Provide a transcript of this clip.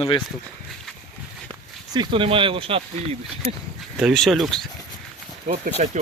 Виставку. Всі, хто не має лошад, поїдуть. Та й все, люкс. От така.